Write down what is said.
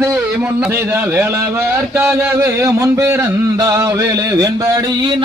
செய்த வேலவர்க்காகவே முன்பிறந்த வேலு வெண்படி.